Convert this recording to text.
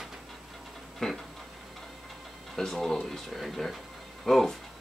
There's a little Easter egg there. Move!